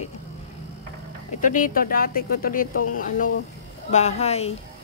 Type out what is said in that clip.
Ito dito, dati ko ito ditong ano, bahay.